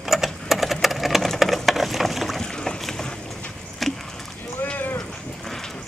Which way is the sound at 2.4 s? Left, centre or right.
Centre.